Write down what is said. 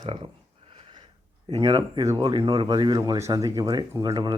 இங்கனம் இதுபோல் இன்னொரு பதிவில் உங்களை சந்திக்கும் வரை உங்களிடமிருந்து.